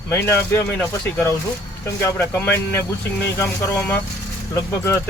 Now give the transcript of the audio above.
મહિના 2 મહિના પછી કરાવશું, કેમ કે આપણે કમાઈને બુશિંગની કામ કરવામાં લગભગ.